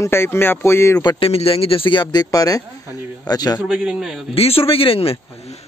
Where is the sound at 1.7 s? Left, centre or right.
Left.